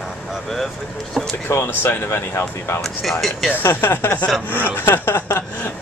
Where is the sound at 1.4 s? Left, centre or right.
Left.